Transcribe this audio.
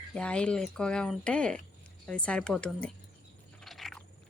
Oil ఎక్కువగా ఉంటే అది సరిపోతుంది.